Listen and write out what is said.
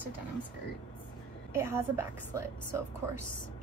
Denim skirts. It has a back slit, so of course.